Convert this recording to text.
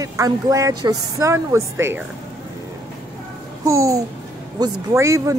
I'm glad your son was there, who was brave